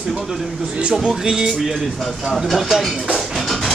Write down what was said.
Turbot grillé de Bretagne.